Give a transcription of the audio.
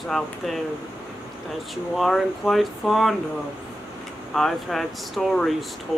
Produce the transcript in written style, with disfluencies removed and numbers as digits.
Out there that you aren't quite fond of. I've had stories told.